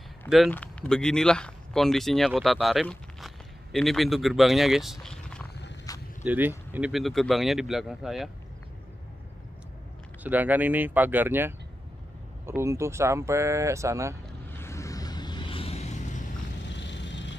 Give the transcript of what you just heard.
Dan beginilah kondisinya kota Tarim. Ini pintu gerbangnya guys. Jadi ini pintu gerbangnya di belakang saya. Sedangkan ini pagarnya runtuh sampai sana.